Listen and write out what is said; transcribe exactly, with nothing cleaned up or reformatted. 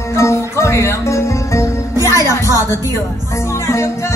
敢有可能？你爱人拍就对。